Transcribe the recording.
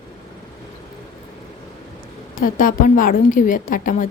तर आता आपण वाढून घेऊया ताटामध्ये.